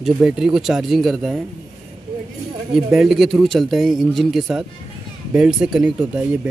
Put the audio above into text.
जो बैटरी को चार्जिंग करता है। ये बेल्ट के थ्रू चलता है, इंजन के साथ बेल्ट से कनेक्ट होता है ये।